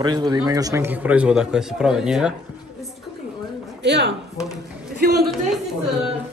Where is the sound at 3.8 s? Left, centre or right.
Right.